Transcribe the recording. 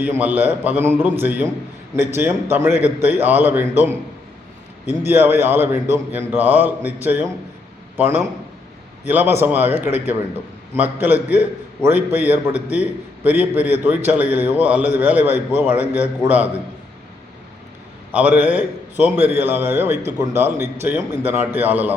அல்ல, 11ம் செய்யும். நிச்சயம் தமிழகத்தை ஆள வேண்டும், இந்தியாவை ஆள வேண்டும் என்றால் நிச்சயம் பணம் இலவசமாக கிடைக்க வேண்டும். மக்களுக்கு உழைப்பை ஏற்படுத்தி பெரிய பெரிய தொழிற்சாலைகளையோ அல்லது வேலைவாய்ப்போ வழங்கக்கூடாது. அவர்களை சோம்பேறிகளாகவே வைத்து கொண்டால் நிச்சயம் இந்த நாட்டை ஆளலாம்.